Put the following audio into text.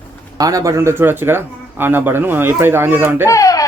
On off button ఉంటుంది చూడొచ్చు ఇక్కడ. On off button మనం ఎప్పుడైతే ఆన్ చేసామంటే.